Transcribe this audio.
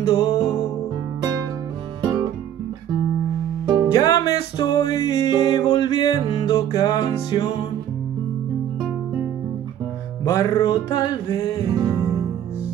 Ya me estoy volviendo canción, barro tal vez.